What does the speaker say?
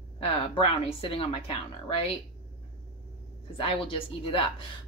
Brownie sitting on my counter, right? Because I will just eat it up.